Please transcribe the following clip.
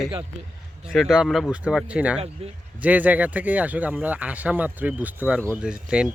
সেটা আমরা বুঝতে পারছি না। যে জায়গা থেকেই আসুক, আমরা আসা মাত্রই বুঝতে পারবো যে ট্রেন।